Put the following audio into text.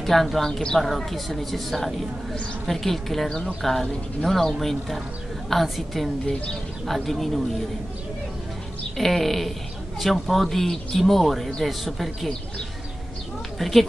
Anche parrocchie se necessario, perché il clero locale non aumenta, anzi tende a diminuire. E c'è un po' di timore adesso perché? Perché